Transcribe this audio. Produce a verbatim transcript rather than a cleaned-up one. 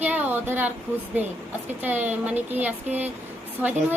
ওদের আর খোঁজ নেই। আজকে মানে কি আজকে ছয় দিন।